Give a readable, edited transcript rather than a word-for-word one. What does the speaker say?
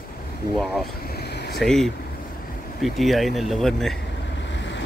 واہ، صحیح PTI نے لور نے۔